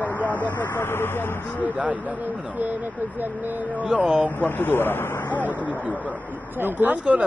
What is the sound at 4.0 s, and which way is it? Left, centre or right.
Speech, right.